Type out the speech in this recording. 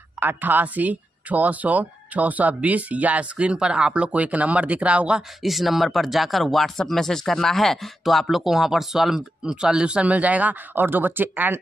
88 600 620 या स्क्रीन पर आप लोग को एक नंबर दिख रहा होगा, इस नंबर पर जाकर व्हाट्सअप मैसेज करना है तो आप लोग को वहां पर सॉल्यूशन मिल जाएगा। और जो बच्चे